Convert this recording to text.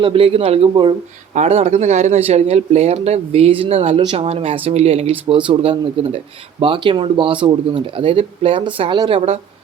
ക്ലബിലേക്ക് നൽകുമ്പോഴും അവിടെ നടക്കുന്ന കാര്യം എന്ന് വെച്ച് കഴിഞ്ഞാൽ പ്ലെയറിന്റെ വേജിന്റെ നല്ലൊരു ശതമാനം ആസ്റ്റൺ വില്ല അല്ലെങ്കിൽ സ്പേഴ്സ് കൊടുക്കാൻ നിൽക്കുന്നുണ്ട്. ബാക്കി എമൗണ്ട് ബാഴ്സ കൊടുക്കുന്നുണ്ട്. അതായത് പ്ലെയറിന്റെ സാലറി അവിടെ